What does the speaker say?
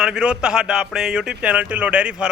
ویرو، تہاڈا اپنے YouTube channel Dhillon dairy farm.